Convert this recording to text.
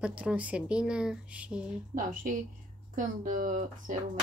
Pătrunse bine și... Da, și când se rume.